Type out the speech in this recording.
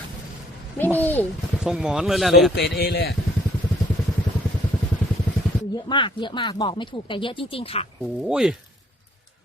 ไม่มี ส่งหมอนเลยแหละเนี่ย เกรดเอเลยอะ เยอะมาก เยอะมาก บอกไม่ถูกแต่เยอะจริง ๆ ค่ะ โอ้ย